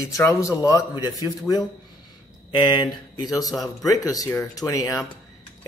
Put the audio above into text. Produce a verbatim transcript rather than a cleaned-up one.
It travels a lot with a fifth wheel, and it also have breakers here, twenty amp.